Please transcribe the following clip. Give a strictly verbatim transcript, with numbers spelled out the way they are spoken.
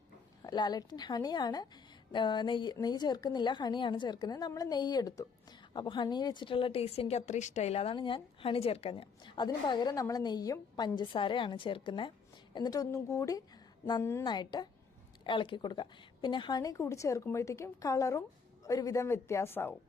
ലാലേട്ടൻ ഹണിയാണ്, നെയ്യ് നെയ്യ് ചേർക്കുന്നില്ല, ഹണിയാണ് ചേർക്കുന്നത്. നമ്മൾ നെയ്യ് എടുത്തു. അപ്പോൾ ഹണി വെച്ചിട്ടുള്ള ടേസ്റ്റ് എനിക്ക് അത്ര ഇഷ്ടമായില്ല, അതാണ് ഞാൻ ഹണി ചേർക്കാൻ. അതിന് പകരം നമ്മൾ നെയ്യും പഞ്ചസാരയാണ് ചേർക്കുന്നത്. എന്നിട്ട് ഒന്നും കൂടി നന്നായിട്ട് ഇളക്കി കൊടുക്കുക. പിന്നെ ഹണി കൂടി ചേർക്കുമ്പോഴത്തേക്കും കളറും ഒരുവിധം വ്യത്യാസമാവും.